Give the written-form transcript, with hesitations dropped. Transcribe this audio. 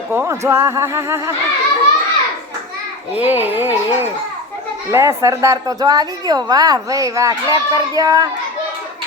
કો જો આ હા હા હા હા. એ એ એ લે, સરદાર તો જો આવી ગયો. વાહ ભાઈ વાહ, ક્લેપ કરી દ્યો.